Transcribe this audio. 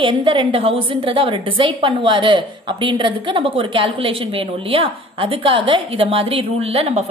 எந்த ரெண்டு ஹவுஸ்ன்றதை அவர் டிசைட் பண்ணுவாரு அப்படின்றதுக்கு நமக்கு ஒரு கால்குலேஷன் வேணும் இல்லையா? அதுக்காக இத மாதிரி ரூல்ல நம்ம.